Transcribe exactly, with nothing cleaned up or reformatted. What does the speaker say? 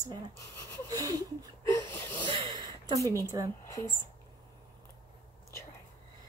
Savannah. Don't be mean to them, please. Try.